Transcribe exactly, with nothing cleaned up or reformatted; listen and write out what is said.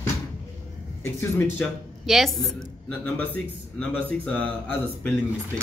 Excuse me, teacher. Yes. N- n- number six, number six uh, has a spelling mistake.